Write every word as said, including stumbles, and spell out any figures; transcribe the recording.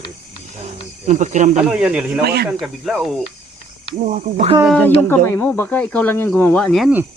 Ang pakiramdam. Ano yan, Nil? Hinawakan ka bigla o Baka yung kamay mo, baka ikaw lang yung gumawa niyan eh.